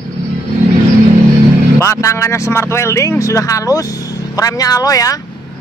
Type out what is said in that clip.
Batangannya smart welding sudah halus, framenya alloy ya.